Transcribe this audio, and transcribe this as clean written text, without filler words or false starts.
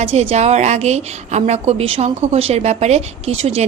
মাঝে যাওয়ার আগেই আমরা কবি শঙ্খ ঘোষের ব্যাপারে কিছু জেনে।